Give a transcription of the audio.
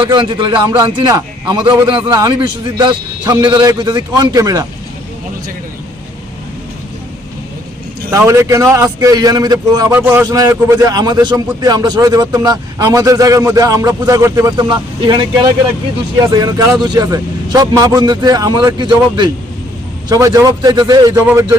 সরকার আনছি, তাহলে এটা আমরা আনছি না, আমাদের অবদান আছে না। আমি বিশ্বজিৎ দাস সামনে দাঁড়িয়ে কইতেছি অন ক্যামেরা। তাহলে কেন আজকে ইয়ানের মধ্যে আবার পড়াশোনায় করবো যে আমাদের সম্পত্তি আমরা সরাইতে পারতাম না, আমাদের জায়গার মধ্যে আমরা পূজা করতে পারতাম না? এখানে কেরা কেরা কি দোষী আছে, এখানে কারা দোষী আছে, সব মা বোনদের আমরা কি জবাব দেই? সবাই জবাব চাইতেছে, এই জবাবের জন্য।